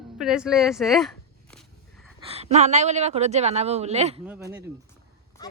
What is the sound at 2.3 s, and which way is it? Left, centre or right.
Speech, right.